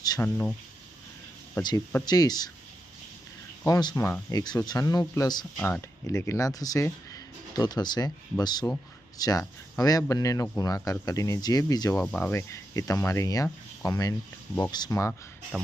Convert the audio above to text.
96. પછી 25 કૌંસમાં 196 પ્લસ 8 એટલે કેટલા થશે? તો થશે 204. હવે આ બંનેનો ગુણાકાર કરીને જે બી જવાબ આવે એ તમારે અહીંયા કોમેન્ટ બોક્સમાં.